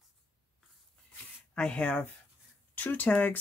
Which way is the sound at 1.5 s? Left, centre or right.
Left.